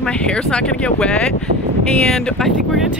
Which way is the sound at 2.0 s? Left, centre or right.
Centre.